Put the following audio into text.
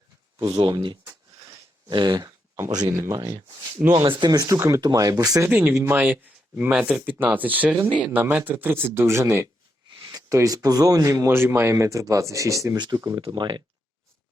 Позовні. А може, і не має. Ну, але з тими штуками то має, бо всередині він має метр 15 ширини на метр 30 довжини. Тобто позовні, може, і має метр 20, ще з цими штуками то має.